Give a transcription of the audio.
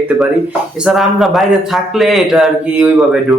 দেখতে পারি। এছাড়া আমরা বাইরে থাকলে এটা আর কি ওইভাবে।